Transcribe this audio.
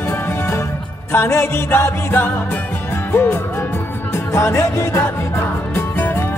다내기 다비다 다내기 다비다.